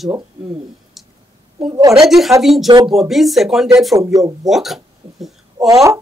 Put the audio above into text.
Job, already having job but being seconded from your work, or.